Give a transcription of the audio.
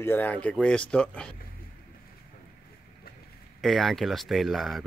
Togliere anche questo e anche la stella.